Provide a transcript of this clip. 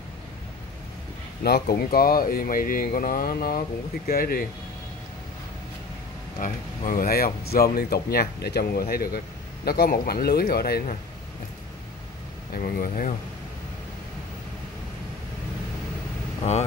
Nó cũng có email riêng của nó cũng có thiết kế riêng. Đấy, mọi người thấy không? Zoom liên tục nha, để cho mọi người thấy được. Nó có một mảnh lưới ở đây nè. Đây mọi người thấy không? Đó.